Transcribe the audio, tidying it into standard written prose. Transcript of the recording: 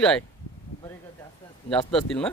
काय जास्त असतील ना?